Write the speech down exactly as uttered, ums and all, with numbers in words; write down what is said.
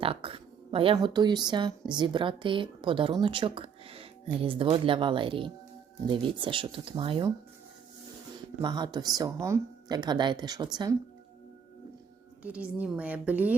Так, а я готуюся зібрати подаруночок на Різдво для Валерії. Дивіться, що тут маю. Багато всього. Як гадаєте, що це? Такі різні меблі.